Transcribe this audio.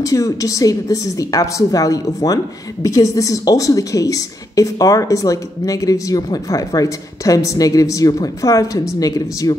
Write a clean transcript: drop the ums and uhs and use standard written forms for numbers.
To just say that this is the absolute value of 1, because this is also the case if r is like negative 0.5, right, times negative 0.5 times negative 0.